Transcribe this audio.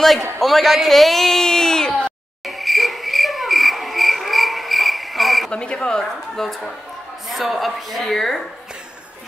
Like, oh my god, Kate! Let me give a little tour. So up here,